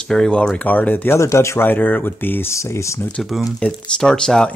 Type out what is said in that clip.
Very well regarded. The other Dutch writer would be Cees Nooteboom. It starts out